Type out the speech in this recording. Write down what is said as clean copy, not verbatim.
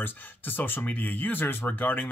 To social media users regarding